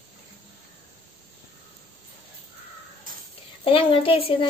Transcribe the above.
അപ്പം ഞങ്ങൾ ടേസ്റ്റ് ചെയ്ത്.